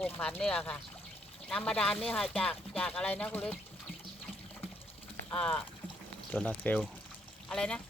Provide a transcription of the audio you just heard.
มผันนี่แหละค่ะ น้ำบาดาลนี่ค่ะ จากอะไรนะคุณเล็ก โซลาร์เซลล์ อะไรนะ